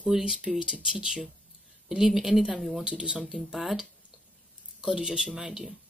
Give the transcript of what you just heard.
Holy Spirit to teach you. Believe me, anytime you want to do something bad, God will just remind you.